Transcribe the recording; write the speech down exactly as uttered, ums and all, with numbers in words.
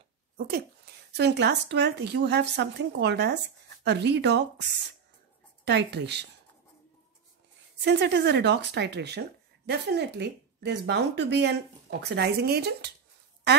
Okay, so in class twelfth you have something called as a redox titration. Since it is a redox titration, definitely there's bound to be an oxidizing agent.